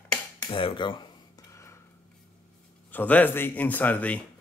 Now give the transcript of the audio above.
There we go. So there's the inside of the